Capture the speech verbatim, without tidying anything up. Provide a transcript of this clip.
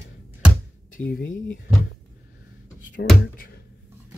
T V, storage.